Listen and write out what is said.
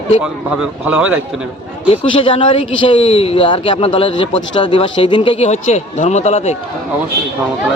ভালোভাবে দায়িত্ব নেবে। 21শে জানুয়ারি কি সেই আর কি আপনার দলের যে প্রতিষ্ঠা দিবস, সেই দিনকে কি হচ্ছে ধর্মতলাতে? অবশ্যই ধর্মতলায়।